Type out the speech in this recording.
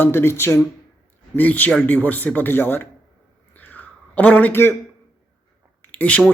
নিচ্ছেন মিউচুয়াল ডিভোর্সের পথে যাওয়ার। আবার অনেকে এই সময়।